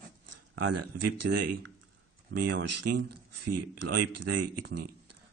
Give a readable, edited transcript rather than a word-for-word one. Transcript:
على V ابتدائي 120 في ال I ابتدائي 2.